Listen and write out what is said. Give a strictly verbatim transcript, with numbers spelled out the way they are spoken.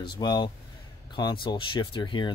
As well. Console shifter here.